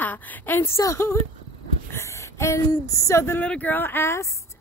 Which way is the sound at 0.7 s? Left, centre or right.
Left.